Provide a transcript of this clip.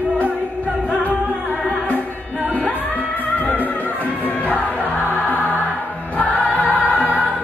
Ako'y tapat naman.